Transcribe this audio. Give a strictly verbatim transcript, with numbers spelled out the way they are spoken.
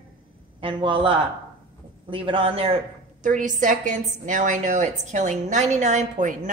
And voila. Leave it on there thirty seconds. Now I know it's killing ninety-nine point nine.